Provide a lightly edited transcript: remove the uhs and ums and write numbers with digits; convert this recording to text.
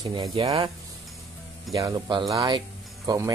Sini aja. Jangan lupa like, komen.